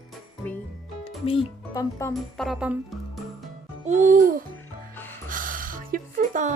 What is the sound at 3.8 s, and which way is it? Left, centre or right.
Music, right.